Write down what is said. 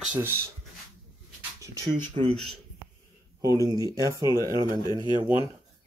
Access to two screws holding the air filter element in here, one.